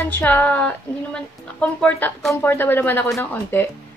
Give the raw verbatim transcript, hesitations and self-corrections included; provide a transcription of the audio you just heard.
Siya, hindi naman, comfort, comfortable naman ako ng onte.